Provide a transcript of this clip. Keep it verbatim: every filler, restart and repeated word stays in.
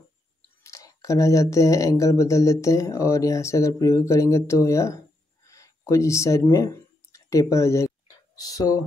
करना चाहते हैं, एंगल बदल लेते हैं और यहाँ से अगर प्रीव्यू करेंगे तो यह कुछ इस साइड में टेपर हो जाएगा। सो।